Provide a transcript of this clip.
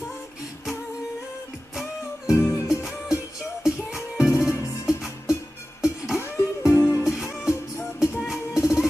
Don't look down, mama, you can relax. I know how to find the